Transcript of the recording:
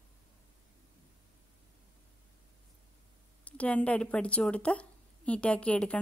രണ്ടടി പഠിച്ചു കൊടുത്ത് നീറ്റാക്കി എടുക്കണം.